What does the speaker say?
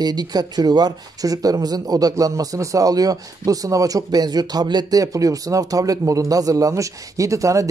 Dikkat türü var. Çocuklarımızın odaklanmasını sağlıyor. Bu sınava çok benziyor. Tablette yapılıyor bu sınav. Tablet modunda hazırlanmış. 7 tane.